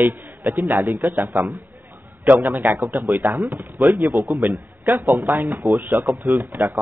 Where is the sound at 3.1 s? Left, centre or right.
Right.